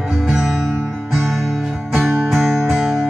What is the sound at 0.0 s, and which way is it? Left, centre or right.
Music, centre.